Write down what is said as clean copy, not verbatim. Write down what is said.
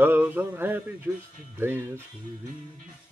'Cause I'm happy just to dance with you.